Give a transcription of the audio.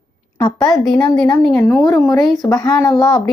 அப்போ தினம் தினம் நீங்கள் 100 முறை சுபஹானல்லாஹ்.